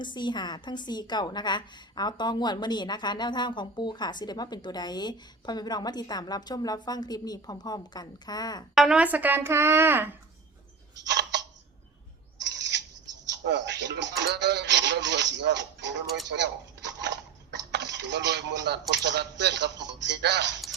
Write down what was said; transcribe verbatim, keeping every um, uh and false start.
สี่หาทั้งสี่เก้านะคะ เอาตองวดมื้อนี้นะคะ แนวทางของปูค่ะสิได้มาเป็นตัวใดพ่อแม่พี่น้องมาติดตามรับชมรับฟังคลิปนี้พร้อม ๆ กันค่ะเอานมัสการค่ะ เออจะเริ่มเด้อผมรวยสี่ห้าผมรวยชาแนล ผมรวยมูลลานพจรัตน์เพื่อนครับผมทีนะ